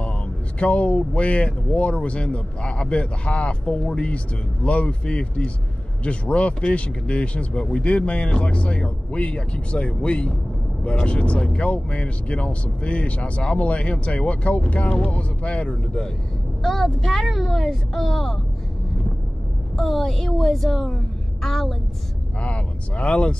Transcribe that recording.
It's cold, wet. The water was in the, I bet the high 40s to low 50s. Just rough fishing conditions, but we did manage, like I say, or we, I keep saying we, but I should say Colt managed to get on some fish. I said, I'm gonna let him tell you what, Colt, kind of what was the pattern today? The pattern was, it was islands. Islands.